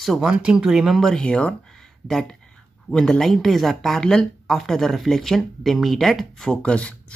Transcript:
So one thing to remember here, that when the light rays are parallel, after the reflection, they meet at focus.